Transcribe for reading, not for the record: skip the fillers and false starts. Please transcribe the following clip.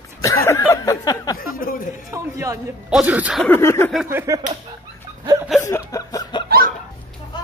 처음 비 아니야. 저 잘.